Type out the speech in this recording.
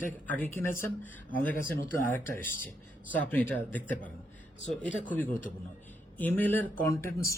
আগে কিনেছেন, আমাদের কাছে নতুন আরেকটা এসছে, সো আপনি এটা দেখতে পারেন। সো এটা খুবই গুরুত্বপূর্ণ। ইমেলের কন্টেন্ট।